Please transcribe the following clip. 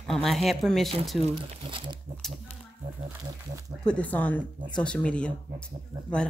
I had permission to put this on social media, but.